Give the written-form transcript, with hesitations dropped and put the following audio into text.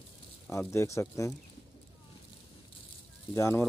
आप देख सकते हैं जानवर।